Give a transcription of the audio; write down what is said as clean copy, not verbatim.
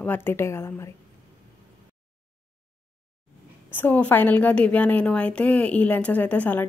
వర్తిటే కదా మరి. సో ఫైనల్గా దివ్య నేను అయితే ఈ లెన్సెస్ అయితే సెలెక్ట్.